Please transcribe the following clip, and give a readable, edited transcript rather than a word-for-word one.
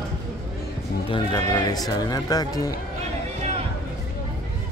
Intenta progresar en ataque.